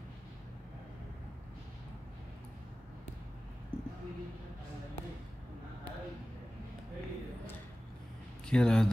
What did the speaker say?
Kira.